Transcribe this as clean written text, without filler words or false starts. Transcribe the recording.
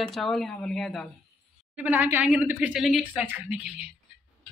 चावल, यहाँ बन गया दाल। बना के आएंगे ना तो फिर चलेंगे एक्सरसाइज करने के लिए।